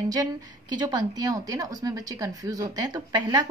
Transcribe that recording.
व्यंजन की जो पंक्तियां होती है ना उसमें बच्चे कंफ्यूज होते हैं। तो पहला